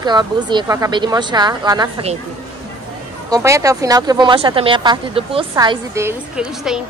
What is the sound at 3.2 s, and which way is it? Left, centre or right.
Speech, centre.